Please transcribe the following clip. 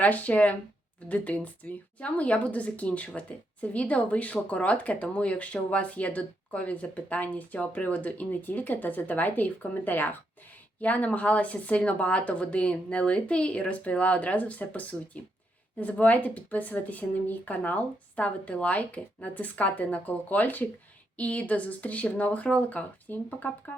Краще в дитинстві. На цьому я буду закінчувати. Це відео вийшло коротке, тому якщо у вас є додаткові запитання з цього приводу і не тільки, то задавайте їх в коментарях. Я намагалася сильно багато води не лити і розповіла одразу все по суті. Не забувайте підписуватися на мій канал, ставити лайки, натискати на колокольчик і до зустрічі в нових роликах. Всім пока-пока!